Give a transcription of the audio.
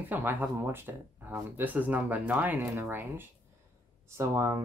Film, I haven't watched it. This is number 9 in the range. So,